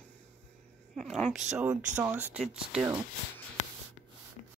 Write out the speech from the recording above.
I'm so exhausted still.